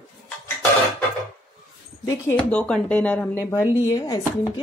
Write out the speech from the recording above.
देखिए 2 कंटेनर हमने भर लिए आइसक्रीम के।